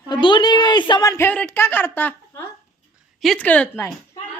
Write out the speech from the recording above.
दोन्ही वेळी समान फेवरेट का करता हेच कळत नाही.